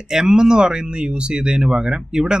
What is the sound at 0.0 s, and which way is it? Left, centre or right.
Speech, centre.